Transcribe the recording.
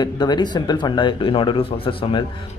The very simple funda in order to solve such sum is,